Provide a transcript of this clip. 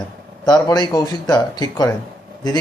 তারপরেই কৌশিকদা ঠিক করেন দিদি।